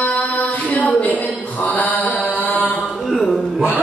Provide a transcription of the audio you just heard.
Akhirati min khalaq.